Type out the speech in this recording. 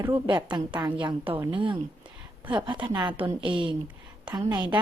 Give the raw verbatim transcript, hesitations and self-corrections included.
รูปแบบต่างๆ อย่างต่อเนื่อง เพื่อพัฒนาตนเองทั้งในด้าน